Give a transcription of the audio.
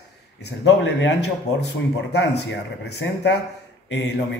Es el doble de ancho por su importancia. Representa el homenaje.